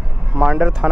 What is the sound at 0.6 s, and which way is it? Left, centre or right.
Speech, centre.